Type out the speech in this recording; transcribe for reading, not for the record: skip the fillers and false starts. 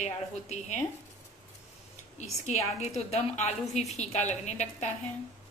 तैयार होती है। इसके आगे तो दम आलू भी फीका लगने लगता है।